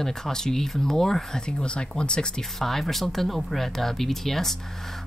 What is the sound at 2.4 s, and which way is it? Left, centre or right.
Speech, centre.